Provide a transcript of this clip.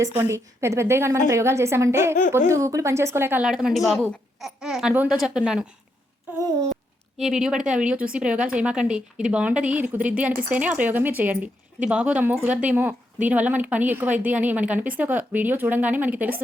చేసుకోండి. పెద్ద పెద్దవి కానీ మనం ప్రయోగాలు చేసామంటే పొద్దు ఊకులు పని చేసుకోలేక అల్లాడతామండి బాబు. అనుభవంతో చెప్తున్నాను. ఏ వీడియో పడితే ఆ వీడియో చూసి ప్రయోగాలు చేయమాకండి. ఇది బాగుంటుంది, ఇది కుదిరిద్ది అనిపిస్తేనే ఆ ప్రయోగం మీరు చేయండి. ఇది బాగోదమ్మో, కుదరదేమో, దీనివల్ల మనకి పని ఎక్కువైద్ది అని మనకి అనిపిస్తే ఒక వీడియో చూడంగానే మనకి తెలుస్తుంది.